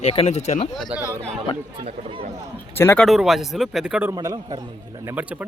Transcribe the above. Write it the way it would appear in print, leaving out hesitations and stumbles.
ఎక్కడి నుంచి వచ్చాను? చిన్నకడూరు వాసస్సులు, పెద్దకడబూరు మండలం, కర్నూలు జిల్లా. నెంబర్ చెప్పండి.